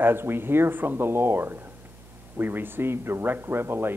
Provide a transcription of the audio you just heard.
As we hear from the Lord, we receive direct revelation.